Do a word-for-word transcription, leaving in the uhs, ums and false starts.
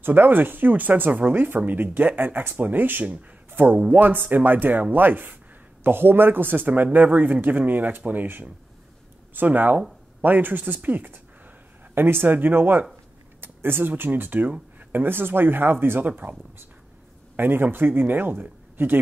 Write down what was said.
So that was a huge sense of relief for me to get an explanation for once in my damn life. The whole medical system had never even given me an explanation. So now my interest is piqued. And he said, you know what? This is what you need to do, and this is why you have these other problems. And he completely nailed it. He gave